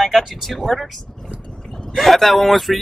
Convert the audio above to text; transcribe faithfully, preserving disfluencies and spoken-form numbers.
I got you two orders. I thought one was for you.